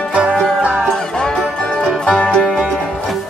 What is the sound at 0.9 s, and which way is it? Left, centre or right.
Music, centre.